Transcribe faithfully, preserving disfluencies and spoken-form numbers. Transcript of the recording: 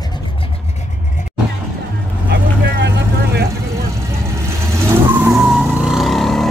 I was there. I left early. I had to go to work.